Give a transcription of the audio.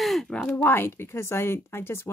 Rather white, because I just